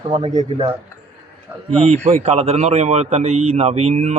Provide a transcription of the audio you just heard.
പറഞ്ഞാൽ കേൾക്കില്ല. ഈ ഇപ്പൊ ഈ കളതരം എന്ന് പറയുമ്പോൾ തന്നെ ഈ നവീൻ.